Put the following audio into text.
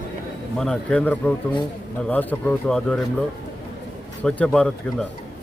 మన కేంద్ర ప్రభుత్వము, మన రాష్ట్ర ప్రభుత్వం ఆధ్వర్యంలో స్వచ్ఛ భారత్ కింద.